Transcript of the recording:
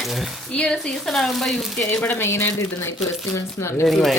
ഈ ഒരു സീസൺ ആകുമ്പോ UK ഇവിടെ മെയിൻ ആയിട്ട് കിട്ടുന്ന ഈ പെർസിമൺസ് എന്ന്. ഇത് എനിക്ക്.